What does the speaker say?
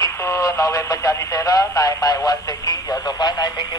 2 November Charlie Sierra, 9 Mike 1 King, 059, thank you.